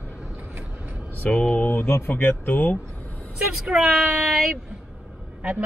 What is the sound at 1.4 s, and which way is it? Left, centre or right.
Speech, left.